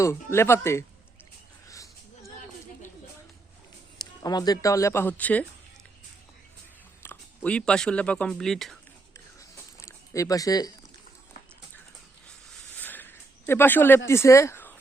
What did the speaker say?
লেপাতে। আমাদেরটাও লেপা হচ্ছে, ওই পাশেও লেপা কমপ্লিট, এই পাশেও লেপতিছে।